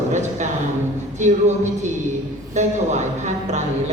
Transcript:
ราชการที่ร่วมพิธีได้ถวายผ้าไตร